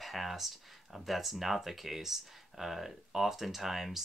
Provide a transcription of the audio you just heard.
Past, that's not the case. Oftentimes,